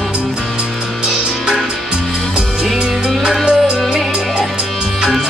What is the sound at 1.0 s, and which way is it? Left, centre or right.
Music, centre.